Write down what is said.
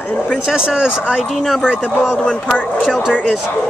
And Princessa's ID number at the Baldwin Park shelter is